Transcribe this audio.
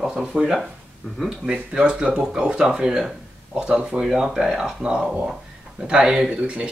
8 til 4. Vit blíva eisini til at booka uttan fyri 8 til 4, bæði aftaná og, men tað eru vit í klinikk.